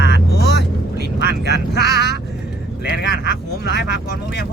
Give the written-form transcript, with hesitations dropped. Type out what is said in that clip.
โอ้ย ลิ้นพันกัน แล่นงานหักโหมหลาย พักผ่อนบ่เพียงพ